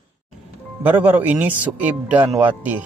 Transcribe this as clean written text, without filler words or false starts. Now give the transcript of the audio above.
Baru-baru ini Suib dan Wati.